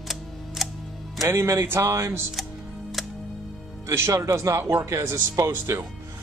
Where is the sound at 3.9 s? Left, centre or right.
Right.